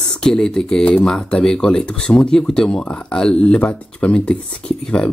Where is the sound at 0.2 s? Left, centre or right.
Centre.